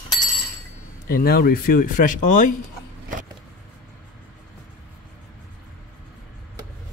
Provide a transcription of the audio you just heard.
And now refill with fresh oil.